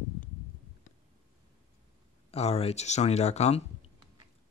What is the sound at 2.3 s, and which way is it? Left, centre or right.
Speech, left.